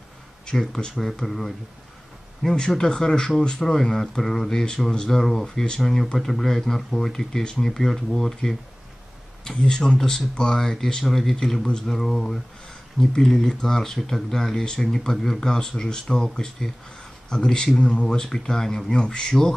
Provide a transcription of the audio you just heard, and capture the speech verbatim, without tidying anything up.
Человек по своей природе. В нем все так хорошо устроено от природы, если он здоров, если он не употребляет наркотики, если не пьет водки, если он досыпает, если родители бы здоровы, не пили лекарства и так далее, если он не подвергался жестокости, агрессивному воспитанию. В нем все.